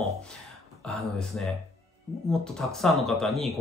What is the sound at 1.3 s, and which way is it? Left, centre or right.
Speech, centre.